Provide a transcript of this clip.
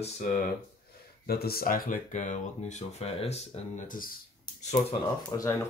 Dus dat is eigenlijk wat nu zover is. En het is soort van af. Er zijn nog